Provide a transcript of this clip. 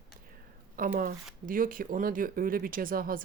Ama diyor ki ona diyor öyle bir ceza hazır.